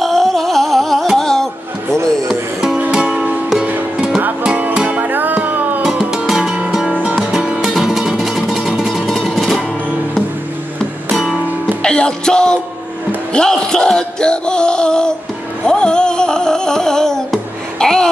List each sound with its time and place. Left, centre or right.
0.0 s music: centre
1.1 s a sound: centre
2.2 s music: centre
4.4 s music: right
5.9 s music: centre
8.0 s music: centre
8.3 s music: centre
11.1 s music: centre
11.6 s music: centre